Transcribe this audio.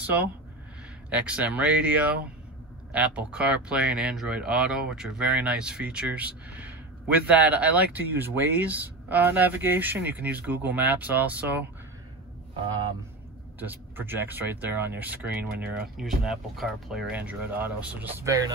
Also, XM radio, Apple CarPlay, and Android Auto, which are very nice features. With that, I like to use Waze navigation. You can use Google Maps also. Just projects right there on your screen when you're using Apple CarPlay or Android Auto. So just very nice.